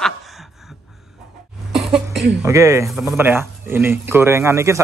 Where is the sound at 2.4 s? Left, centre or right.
Centre.